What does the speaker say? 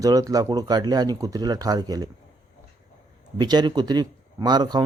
जळत लाकूड काढले आणि कुत्रीला ठार केले. बिचारी कुत्री मार खाऊन.